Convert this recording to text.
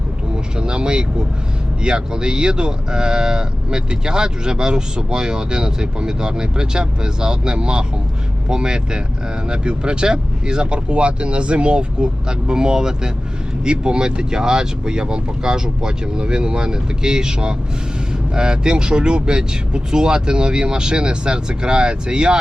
Тому що на мийку я коли їду, мити тягач, вже беру з собою один оцей помідорний причеп, за одним махом помити напівпричеп і запаркувати на зимовку, так би мовити, і помити тягач, бо я вам покажу потім. Ну, він у мене такий, що тим, що люблять пуцувати нові машини, серце крається. Як